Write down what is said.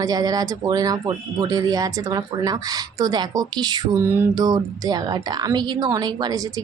যারা যারা আছে পড়ে নাও, বোর্ডে দেওয়া আছে, তোমরা পড়ে নাও। তো দেখো কি সুন্দর জায়গাটা। আমি কিন্তু অনেকবার এসেছি।